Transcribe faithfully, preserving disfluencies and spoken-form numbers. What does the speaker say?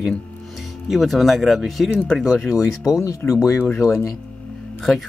И вот в награду Сирин предложила исполнить любое его желание. Хочу.